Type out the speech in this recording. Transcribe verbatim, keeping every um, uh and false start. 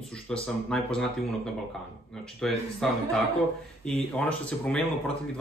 Što sam najpoznatiji unuk na Balkanu. Znači, to je stvarno tako. I ono što se promenilo u proteklih.